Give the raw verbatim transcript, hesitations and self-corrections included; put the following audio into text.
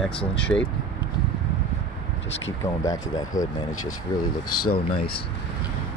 Excellent shape. Just keep going back to that hood, man. It just really looks so nice.